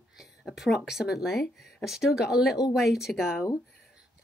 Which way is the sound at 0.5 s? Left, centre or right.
Centre.